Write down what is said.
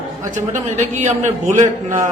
আচ্ছা ম্যাডাম, এটা কি আপনার বুলেট না?